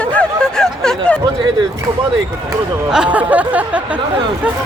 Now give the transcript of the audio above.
어제 애들 초반에 있고 다 떨어져.